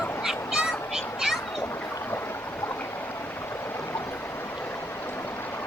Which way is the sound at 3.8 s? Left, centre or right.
Left.